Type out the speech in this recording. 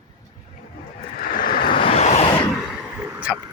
ครับ